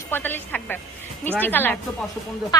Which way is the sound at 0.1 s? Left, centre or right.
Centre.